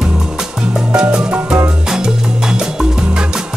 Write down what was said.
(no speech)